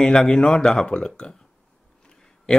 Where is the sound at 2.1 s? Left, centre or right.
Centre.